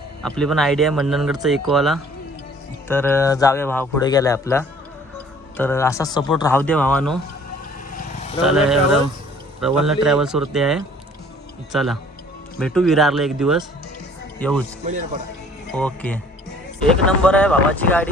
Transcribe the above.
आपली पण आयडिया मंडणगडचा इकोवाला. तर जाऊया, भाव पुढे गेलाय आपला. तर असा सपोर्ट राहू दे भावानो. चला, हे रवलना ट्रॅव्हल्सवरती आहे. चला, भेटू विरारला एक दिवस येऊच. ओके, एक नंबर आहे भावाची गाडी.